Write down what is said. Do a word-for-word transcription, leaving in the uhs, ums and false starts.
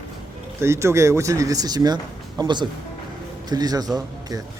자, 이쪽에 오실 일 있으시면 한 번씩 들리셔서 이렇게.